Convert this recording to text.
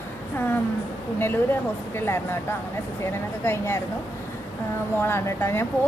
പുനലൂർ ഹോസ്പിറ്റലിലായിരുന്നു കേട്ടോ. അങ്ങനെ സിസേറിയനൊക്കെ കഴിഞ്ഞായിരുന്നു. മോളാണ് കേട്ടോ. ഞാൻ.